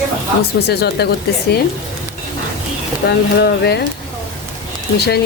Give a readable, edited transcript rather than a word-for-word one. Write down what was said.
মুচমুচে জর্দা করতেছি। তো আমি ভালোভাবে মিশাই।